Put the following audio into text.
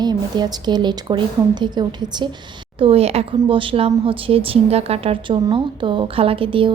এমনিতে আজকে লেট করেই ঘুম থেকে উঠেছি। তো এখন বসলাম হচ্ছে ঝিঙ্গা কাটার জন্য। তো খালাকে দিয়ে।